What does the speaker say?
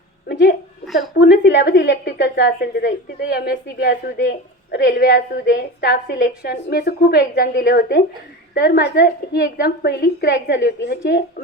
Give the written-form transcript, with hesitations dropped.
म्हणजे पूर्ण सिलेबस इलेक्ट्रिकलचा असेल तिथे MSCB असू दे, रेल्वे असू दे, स्टाफ सिलेक्शन, मी असं खूप एक्झाम दिले होते. तर माझं ही एक्झाम पहिली क्रॅक झाली होती. ह्याचे.